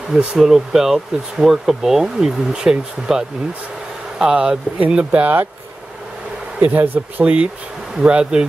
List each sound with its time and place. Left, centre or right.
0.1 s speech: centre; by 5.3 s right
6.6 s speech: right
8.0 s speech: centre